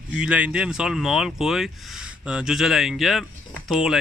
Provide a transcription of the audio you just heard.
Uylaringda misol mol, qo'y, jo'jalaringga, tovuqlar.